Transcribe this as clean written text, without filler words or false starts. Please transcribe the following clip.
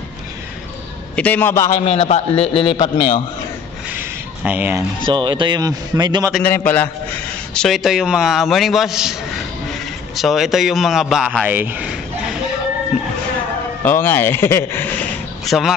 Ito yung mga bahay may lilipat may oh. Ayan. So ito yung may dumating na rin pala. So ito yung mga morning boss. So ito yung mga bahay. Oo nga eh. So mga